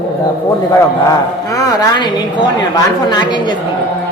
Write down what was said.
Phone నీ కాడ ఉందా? రాని నేను ఫోన్, నేను వాని ఫోన్ నాకేం చేసుకుంటా.